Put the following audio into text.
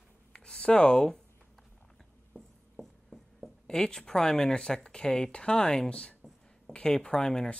So H prime intersect K times K prime intersect